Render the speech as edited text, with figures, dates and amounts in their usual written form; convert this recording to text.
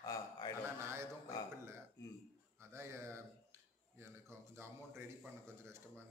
ஆயிடும். ஆனால் நான் எதுவும் பயப்படல. அதான் எனக்கு கொஞ்சம் அமௌண்ட் ரெடி பண்ண கொஞ்சம் கஷ்டமாக.